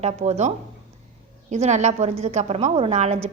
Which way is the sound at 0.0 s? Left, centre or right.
Right.